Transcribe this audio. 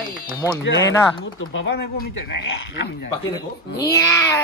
おもんねえな。もっとババ猫みたいな。みたいな。化け猫。にゃ。